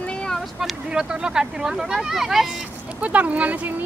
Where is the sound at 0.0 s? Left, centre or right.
Centre.